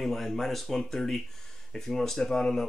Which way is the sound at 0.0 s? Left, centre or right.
Centre.